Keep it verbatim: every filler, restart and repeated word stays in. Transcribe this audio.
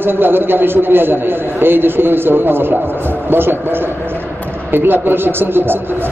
তাদেরকে আমি শুকরিয়া জানাই। এই যে শুরু হয়েছে ওঠা বসা, বসেন, এগুলো আপনারা শিখছেন কোথায়?